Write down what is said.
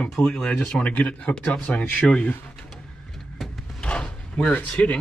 Completely, I just want to get it hooked up so I can show you where it's hitting.